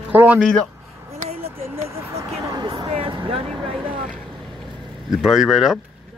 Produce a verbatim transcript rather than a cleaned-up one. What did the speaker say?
Hold on, Nita. When I look at nigga fucking on the stairs, bloody right up. You bloody right up?